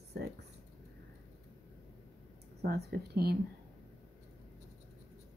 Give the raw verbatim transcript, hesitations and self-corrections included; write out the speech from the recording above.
Six. So that's fifteen.